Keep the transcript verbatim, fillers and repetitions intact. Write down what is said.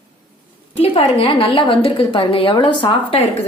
இட்லி பாருங்க, நல்லா வந்திருக்குது பாருங்க, எவ்வளவு சாஃப்டா இருக்குது.